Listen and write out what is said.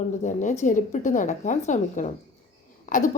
തന്നെ ചെരുപ്പിട്ട് നടക്കാൻ ശ്രമിക്കണം.